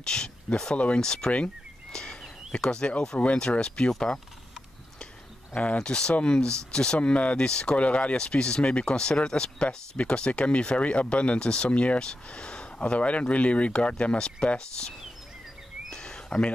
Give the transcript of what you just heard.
The following spring, because they overwinter as pupa. To some these Coloradia species may be considered as pests because they can be very abundant in some years, although I don't really regard them as pests. I mean,